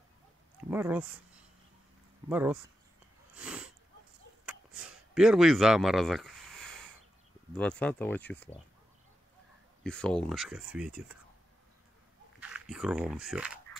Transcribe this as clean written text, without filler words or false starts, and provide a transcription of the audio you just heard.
Мороз. Мороз. Первый заморозок 20 числа. И солнышко светит. И кругом все.